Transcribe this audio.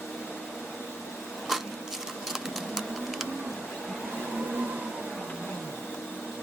(no speech)